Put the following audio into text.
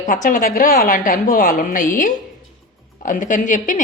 పచ్చళ్ళ దగ్గర అలాంటి అనుభవాలు ఉన్నాయి, అందుకని చెప్పి.